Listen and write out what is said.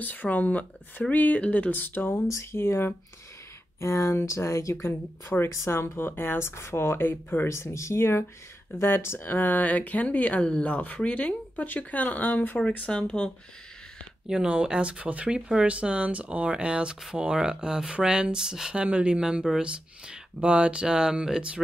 From three little stones here, and you can, for example, ask for a person here. That can be a love reading, but you can, for example, you know, ask for three persons or ask for friends, family members. But it's